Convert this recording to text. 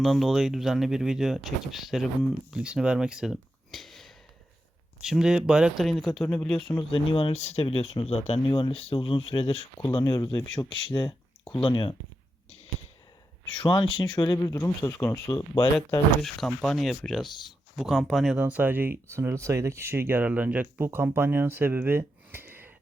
Bundan dolayı düzenli bir video çekip sizlere bunun bilgisini vermek istedim. Şimdi Bayraktar indikatörünü biliyorsunuz ve New Analysis'i de biliyorsunuz zaten. New Analysis'i uzun süredir kullanıyoruz ve birçok kişi de kullanıyor. Şu an için şöyle bir durum söz konusu. Bayraktar'da bir kampanya yapacağız. Bu kampanyadan sadece sınırlı sayıda kişi yararlanacak. Bu kampanyanın sebebi